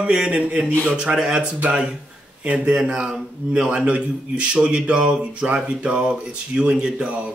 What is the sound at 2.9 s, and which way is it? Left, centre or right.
Speech, centre.